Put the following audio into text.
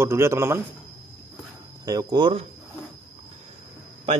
Dulu ya teman-teman. Saya ukur.